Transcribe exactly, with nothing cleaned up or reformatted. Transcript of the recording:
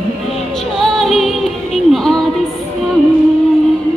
初恋我的心。